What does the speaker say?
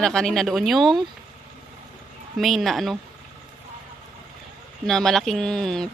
Na kanina doon yung main na ano na malaking.